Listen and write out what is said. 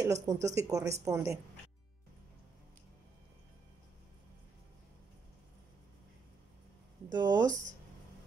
Los puntos que corresponden. 2.